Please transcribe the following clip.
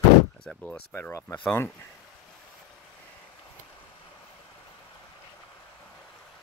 As I blow a spider off my phone.